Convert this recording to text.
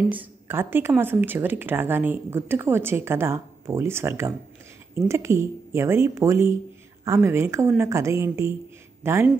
కార్తీక మాసం చివరికి రాగానే గుర్తుకు వచ్చే కథ పోలి స్వర్గం. ఇంతకీ ఎవరీ పోలి? ఆమె వెనుక ఉన్న కథ ఏంటి? దానిని